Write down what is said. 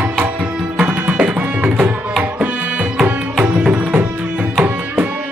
(no speech)